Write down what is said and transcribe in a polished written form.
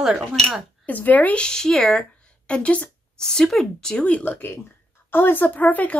Oh my god. It's very sheer and just super dewy looking. Oh, it's a perfect